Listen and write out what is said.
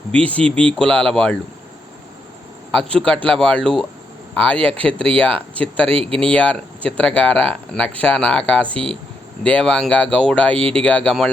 BCB కులాల వాళ్ళు. అచ్చుకట్ల వాళ్ళు, ఆర్యక్షత్రియ, చిత్తరి, గినియార్, చిత్రకార, నక్ష, నాకాసి, దేవాంగ, గౌడ, ఈడిగ, గమళ్ళ.